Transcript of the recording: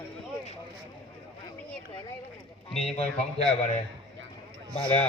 นี่ค่อยของแท้บ่เลย มาแล้ว